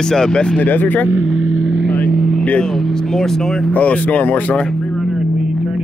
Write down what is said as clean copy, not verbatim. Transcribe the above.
This Best in the Desert truck? No, it's more Snore. Oh, Snore, more Snore. Pre-runner, and we turned